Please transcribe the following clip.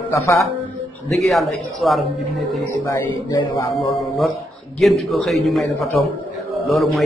Tafa, wax dëgg Yàlla, histoire bi nettali si bàyyi doy na waar lool lool lool. Gént ko xëy ñu may la fa toom, loolu mooy.